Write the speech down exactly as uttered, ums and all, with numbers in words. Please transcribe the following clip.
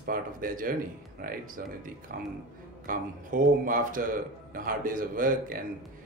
Part of their journey, right? So they come come home after you know, hard days of work and.